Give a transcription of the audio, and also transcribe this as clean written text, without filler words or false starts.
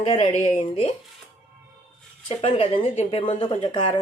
Ready అయింది. చెప్పాను కదండి, దింపే ముందు కొంచెం కారం.